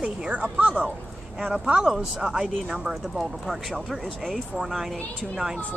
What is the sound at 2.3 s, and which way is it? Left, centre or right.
Speech, centre.